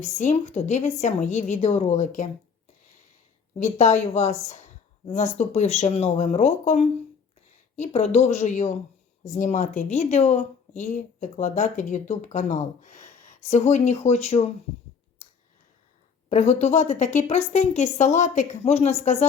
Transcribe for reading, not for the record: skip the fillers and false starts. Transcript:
Всім, хто дивиться мої відеоролики. Вітаю вас з наступившим новим роком і продовжую знімати відео і викладати в YouTube канал. Сьогодні хочу приготувати такий простенький салатик, можна сказати,